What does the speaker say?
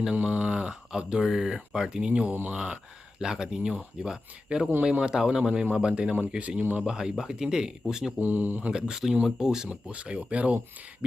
Ng mga outdoor party ninyo o mga lakad ninyo, di ba? Pero kung may mga tao naman, may mga bantay naman kayo sa inyong mga bahay, bakit hindi? I-post nyo kung hanggat gusto nyo mag-post, mag-post kayo. Pero